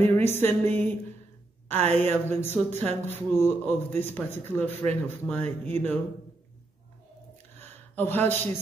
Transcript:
Recently, I have been so thankful of this particular friend of mine, of how she